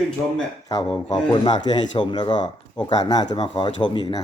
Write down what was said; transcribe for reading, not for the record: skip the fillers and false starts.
ชื่นชมเนี่ย ครับผมขอบคุณมากที่ให้ชมแล้วก็โอกาสหน้าจะมาขอชมอีกนะ